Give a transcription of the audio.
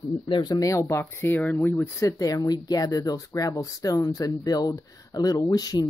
There's a mailbox here, and we would sit there and we'd gather those gravel stones and build a little wishing